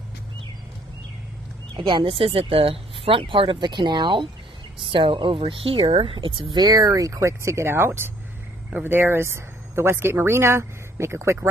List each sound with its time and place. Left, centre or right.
1.8 s speech: right
2.6 s speech: right
4.8 s a woman's voice: right